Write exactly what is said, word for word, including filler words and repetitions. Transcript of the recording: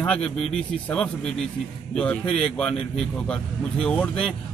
यहाँ के बीडीसी, समस्त बीडीसी जो है फिर एक बार निर्भीक होकर मुझे वोट दें।